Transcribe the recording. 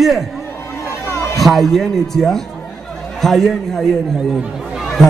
Yeah. Hayeni tia. Hayeni, hayeni, hayeni.